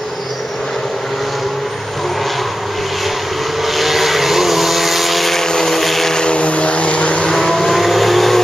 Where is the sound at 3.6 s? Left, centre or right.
Centre.